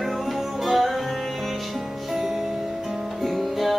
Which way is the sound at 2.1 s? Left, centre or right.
Centre.